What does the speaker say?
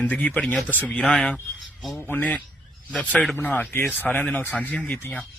زندگی بھریاں تصویراں آ، اوہ اوہنے ویب سائٹ بنا کے ساریاں دے نال سانجھیاں کیتیاں۔